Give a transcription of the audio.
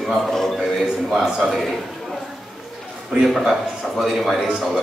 Cinema പ്രവർത്തകരെ, cinema ആസ്വാദകരെ, പ്രിയപ്പെട്ട സഹോദരിമാരെ, സഹോദരന്മാരെ.